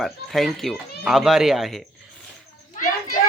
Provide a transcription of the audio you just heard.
Thank you, आभारी आहे.